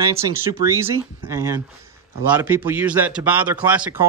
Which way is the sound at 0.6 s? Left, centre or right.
Left.